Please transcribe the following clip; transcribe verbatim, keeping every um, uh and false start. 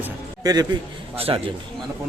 పేరు చెప్పి స్టార్ట్ చేయండి. మన.